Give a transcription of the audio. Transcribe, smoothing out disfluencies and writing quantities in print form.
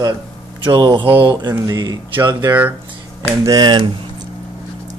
Drill a little hole in the jug there, and then